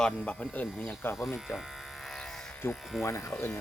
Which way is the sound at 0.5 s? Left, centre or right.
Left.